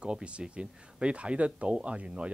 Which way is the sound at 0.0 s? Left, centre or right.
Right.